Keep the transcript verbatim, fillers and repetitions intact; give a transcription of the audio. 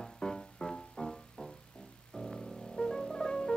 (no speech)